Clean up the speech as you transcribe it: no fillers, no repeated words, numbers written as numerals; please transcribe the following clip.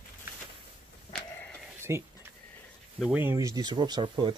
See, the way in which these ropes are put.